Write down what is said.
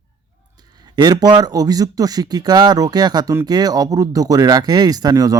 এরপর অভিযুক্ত শিক্ষিকা রোকেয়া খাতুনকে অবরুদ্ধ করে রাখে স্থানীয়।